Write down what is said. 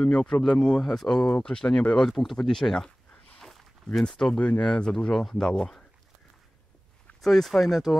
Miał problemu z określeniem punktów odniesienia, więc to by nie za dużo dało. Co jest fajne, to